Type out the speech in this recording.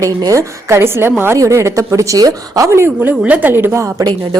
அப்படின்னு கடைசியில மாரியோட இடத்த பிடிச்சி அவளே உங்களை உள்ள தள்ளிடுவா அப்படின்னு.